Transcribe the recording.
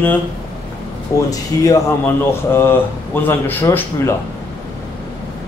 Und hier haben wir noch unseren Geschirrspüler.